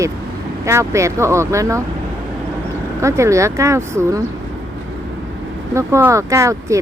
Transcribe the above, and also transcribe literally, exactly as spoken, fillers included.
เก้าแปดก็ออกแล้วเนาะ ก็จะเหลือเก้าศูนย์ แล้วก็เก้าเจ็ด